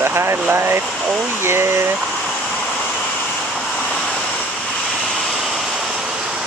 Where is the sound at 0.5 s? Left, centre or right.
Right.